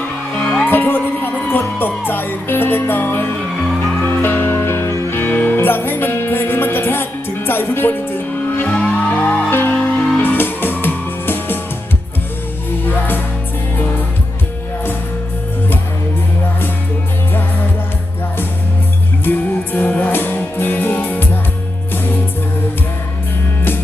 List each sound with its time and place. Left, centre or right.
0.3 s music: left
4.9 s music: left
5.1 s music: left
9.5 s music: left
12.8 s music: left
19.2 s music: left